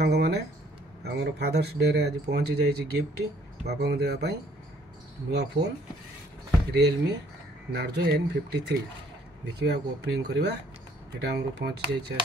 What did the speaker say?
ସାଙ୍ଗମାନେ, ଆମର ଫାଦର୍ସ ଡେରେ ଆଜି ପହଞ୍ଚି ଯାଇଛି ଗିଫ୍ଟ ବାପାଙ୍କୁ ଦେବା ପାଇଁ ନୂଆ phone Realme Narzo N53। ଦେଖିବା, ଓପନିଂ କରିବା। ଏଇଟା ଆମର ପହଞ୍ଚି ଯାଇଛି।